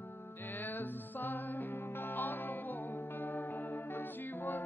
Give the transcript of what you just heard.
There's a sign on the wall, but you won't.